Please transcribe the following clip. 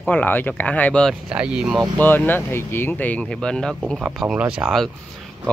Có lợi cho cả hai bên, tại vì một bên á, thì chuyển tiền thì bên đó cũng phập phồng lo sợ.